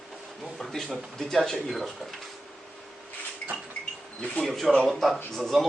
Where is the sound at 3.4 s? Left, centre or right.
Left.